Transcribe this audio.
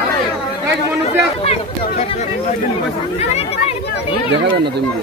দেখা যায় না তুমি।